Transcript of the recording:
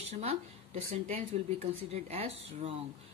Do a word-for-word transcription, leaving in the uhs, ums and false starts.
Mark, the sentence will be considered as wrong.